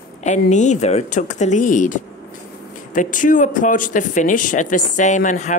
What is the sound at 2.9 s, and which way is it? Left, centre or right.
Speech, left.